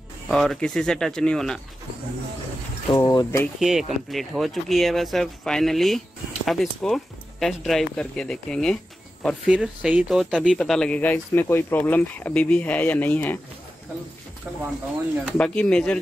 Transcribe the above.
और किसी से टच नहीं होना। तो देखिए कंप्लीट हो चुकी है बस अब फाइनली। अब इसको टेस्ट ड्राइव करके देखेंगे और फिर सही तो तभी पता लगेगा इसमें कोई प्रॉब्लम अभी भी है या नहीं है। बाकी मेजर।